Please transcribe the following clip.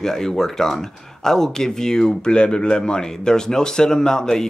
that you worked on. I will give you blah, blah, blah money. There's no set amount that you